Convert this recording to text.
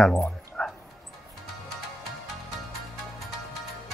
やろ、あれ。